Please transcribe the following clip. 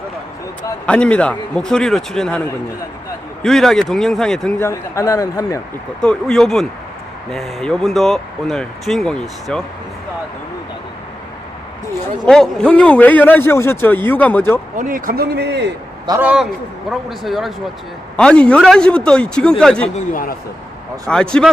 아닙니다. 목소리로 출연하는군요. 유일하게 동영상에 등장 안 하는 한 명 있고 또 요분, 네, 요분도 오늘 주인공이시죠. 형님은 왜 11시에 오셨죠? 이유가 뭐죠? 아니 감독님이 나랑 뭐라고 그래서 11시 왔지. 아니 11시부터 지금까지 감독님 안 왔어. 아, 지방.